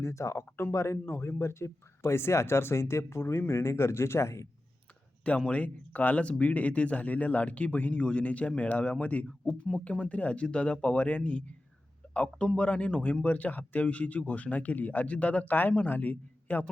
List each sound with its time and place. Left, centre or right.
0.0 s speech: left
5.5 s a man's voice: centre